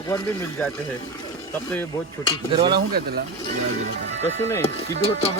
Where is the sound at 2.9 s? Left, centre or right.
Right.